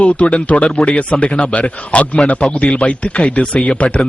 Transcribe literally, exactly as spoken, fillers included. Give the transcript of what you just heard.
சம்பவத்துடன் தொடர்புடைய சந்தேக நபர் அக்மன பகுதியில் வைத்து கைது செய்யப்பட்டிருந்தார்.